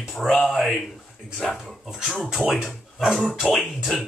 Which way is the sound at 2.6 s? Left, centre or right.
Centre.